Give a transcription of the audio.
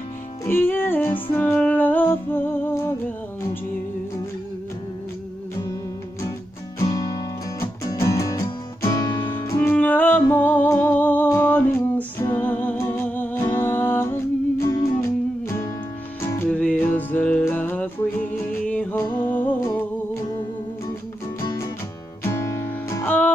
Is the love around you. The morning sun reveals the love we hold.